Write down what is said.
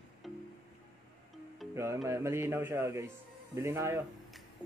Grabe, malinaw siya guys. Bili na kayo.